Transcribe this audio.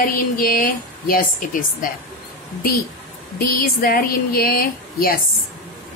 In A? Yes, it is there. D. D is there in A? Yes.